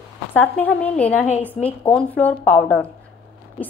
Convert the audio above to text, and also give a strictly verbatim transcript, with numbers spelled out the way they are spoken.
साथ में हमें लेना है इसमें कॉर्नफ्लोर पाउडर।